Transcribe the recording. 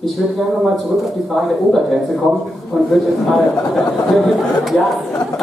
Ich würde gerne nochmal zurück auf die Frage der Obergrenze kommen und würde jetzt mal, ja.